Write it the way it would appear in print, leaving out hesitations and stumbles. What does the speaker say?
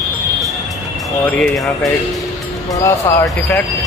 और ये यहाँ का एक बड़ा सा आर्टिफैक्ट।